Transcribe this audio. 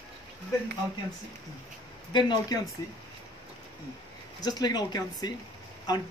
Then now you can see E. Then now you can see E. Just like now you can see, and.